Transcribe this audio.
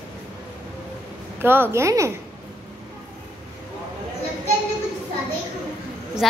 क्या हो गया इन्हें? लगता है कुछ ज्यादा ही खाना।